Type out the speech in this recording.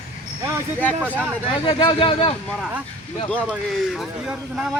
এক পা সামনে। দাও দাও দাও। দোয়া। না।